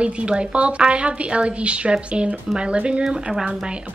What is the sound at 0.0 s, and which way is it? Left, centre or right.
A woman's voice, right.